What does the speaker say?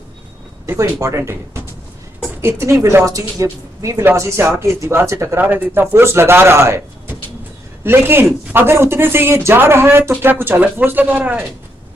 देखो इंपॉर्टेंट है ये, इतनी वेलोसिटी, ये we velocity से आके इस दीवार से टकरा रहा है तो इतना फोर्स लगा रहा है, लेकिन अगर उतने से ये जा रहा है तो क्या कुछ अलग फोर्स लगा रहा है?